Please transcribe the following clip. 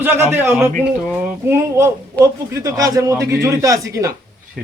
জায়গাতে আমরা কোনো অপ্রকৃত কাজের মধ্যে কি জড়িত আছি কিনা?